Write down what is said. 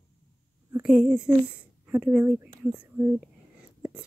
Okay, this is how to really pronounce the word. Let's